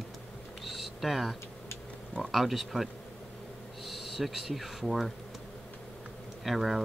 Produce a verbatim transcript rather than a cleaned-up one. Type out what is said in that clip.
Stack. Well, I'll just put sixty-four arrow.